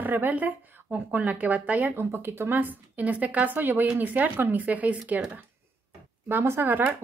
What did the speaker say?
Rebelde o con la que batallan un poquito más. En este caso yo voy a iniciar con mi ceja izquierda. Vamos a agarrar